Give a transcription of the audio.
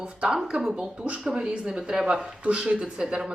Танками, болтушками різними треба тушити цей.